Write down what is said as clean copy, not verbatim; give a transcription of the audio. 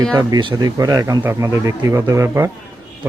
বিয়ে শাদী করা একান্ত আপনাদের ব্যক্তিগত ব্যাপার। তো।